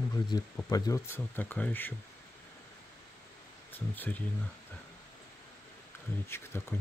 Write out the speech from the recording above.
Вроде попадется вот такая еще цинцерина. Личик такой.